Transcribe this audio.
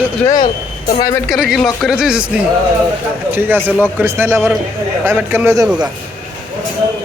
জুয়েল, তোর প্রাইভেট কারে কি লক করে দিয়েছিস নি? ঠিক আছে, লক করিস, নাহলে আবার প্রাইভেট কার লয়ে যাবো গা।